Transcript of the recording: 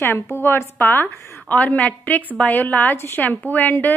Shampoo और spa और Matrix Biolage shampoo and.